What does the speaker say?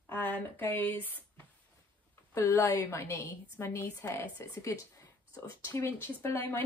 Goes below my knee. It's my knees here, so it's a good sort of 2 inches below my